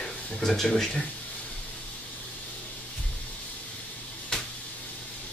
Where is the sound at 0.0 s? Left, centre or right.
Centre.